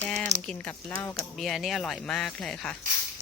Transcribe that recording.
แก้มกินกับเหล้ากับเบียร์นี่อร่อยมากเลยค่ะ